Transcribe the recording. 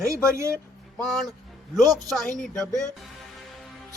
નહીં ભરીએ, પણ લોકશાહીની ઢબે.